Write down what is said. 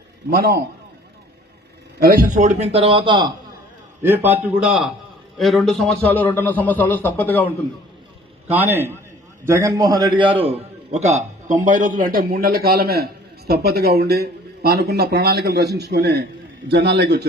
మనం ఎలక్షన్స్ ఓడిపోయిన తర్వాత ఏ పార్టీ కూడా 2 సంవత్సరాలు, 2.5 సంవత్సరాలు స్తబ్దతగా ఉంటుంది. కానీ జగన్మోహన్ రెడ్డి గారు ఒక 90 రోజులు అంటే 3 నెలల కాలమే స్తబ్దతగా ఉండి తానుకున్న ప్రణాళికలు రచించుకుని జనాల్లోకి వచ్చారు.